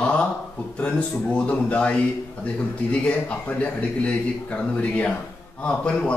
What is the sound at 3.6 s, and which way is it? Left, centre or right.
A man's voice, centre.